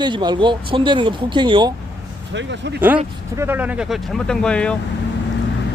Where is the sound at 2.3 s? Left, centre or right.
Right.